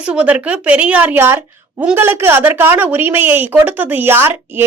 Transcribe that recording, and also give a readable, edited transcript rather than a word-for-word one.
பேசுவதற்கு பெரியார் யார்? உங்களுக்கு அதற்கான உரிமையை கொடுத்தது யார்?